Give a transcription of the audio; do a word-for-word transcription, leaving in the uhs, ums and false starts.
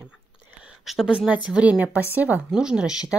Чтобы знать время посева, нужно рассчитать.